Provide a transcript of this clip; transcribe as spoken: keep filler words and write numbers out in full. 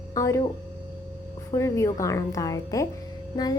ആ ഒരു full view കാണാം താഴത്തെ. നല്ല.